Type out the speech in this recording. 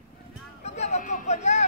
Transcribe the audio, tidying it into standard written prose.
Dobbiamo accompagnare!